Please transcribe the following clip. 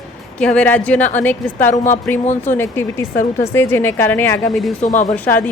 કે હવે રાજ્યના અનેક વિસ્તારોમાં pre monsoon activity શરૂ થશે, જેને કારણે આગામી દિવસોમાં વરસાદી.